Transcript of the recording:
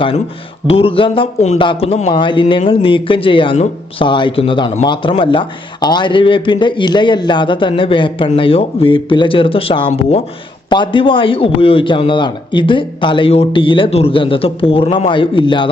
ദുർഗന്ധം ഉണ്ടാക്കുന്ന മാലിന്യങ്ങൾ നീക്കം ചെയ്യാനും സഹായിക്കുന്നതാണ്. മാത്രമല്ല, ആര്യവേപ്പിൻ്റെ ഇലയല്ലാതെ തന്നെ വേപ്പെണ്ണയോ വേപ്പില ചേർത്ത ഷാമ്പുവോ പതിവായി ഉപയോഗിക്കാവുന്നതാണ്. ഇത് തലയോട്ടിയിലെ ദുർഗന്ധത്തെ പൂർണ്ണമായും.